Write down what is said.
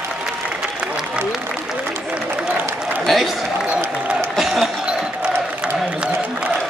Echt?